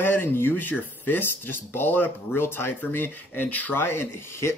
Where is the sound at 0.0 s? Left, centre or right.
Centre.